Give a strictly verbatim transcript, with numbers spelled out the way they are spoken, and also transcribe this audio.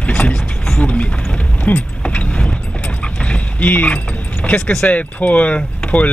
Spécialiste fourmis. Hmm. Et qu'est-ce que c'est pour, pour?